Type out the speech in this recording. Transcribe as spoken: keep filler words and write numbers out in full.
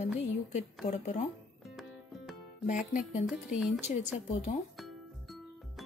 வந்து you cut போட போகிறோம். பேக் நெக் வந்து த்ரீ இன்ச்சு வச்சா போதும்.